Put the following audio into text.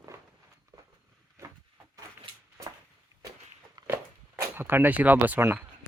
ಅಖಂಡಶಿಲಾ Basavanna.